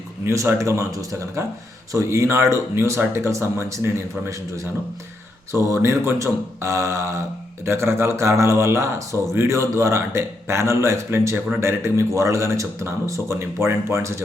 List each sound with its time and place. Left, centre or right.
0.3 s a man's voice: right
1.4 s a man's voice: right
5.5 s a man's voice: right